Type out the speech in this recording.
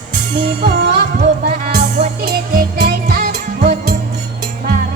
มีบอกผู้บ่าวคนดีจริงใจสักคน มา